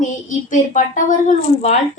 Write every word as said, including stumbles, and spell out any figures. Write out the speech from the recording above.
இப்பேற்பட்டவர்கள் உன் வாழ்க்கை.